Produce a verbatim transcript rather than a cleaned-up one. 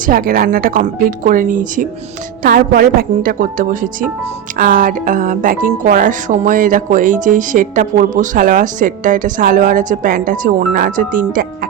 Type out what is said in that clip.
আগে রান্নাটা কমপ্লিট করে নিয়েছি, তারপরে প্যাকিংটা করতে বসেছি। আর প্যাকিং করার সময় দেখো, এই যে সেটটা পরবো, সালোয়ার সেটটা, এটা সালোয়ার আছে, প্যান্ট আছে, ওড়না আছে, তিনটে।